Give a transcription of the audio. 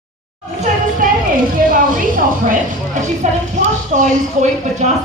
Inside the staircase, we have our retail friend, and she's selling plush toys going for just